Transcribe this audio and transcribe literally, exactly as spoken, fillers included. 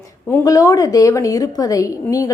உங்களோடு தேவன் இருப்பதை நீங்கள்.